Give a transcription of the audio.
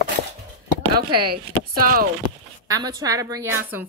Okay, so I'm gonna try to bring y'all some